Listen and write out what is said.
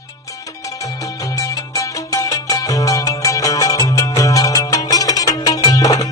(no speech)